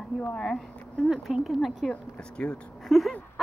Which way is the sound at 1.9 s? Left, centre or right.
Centre.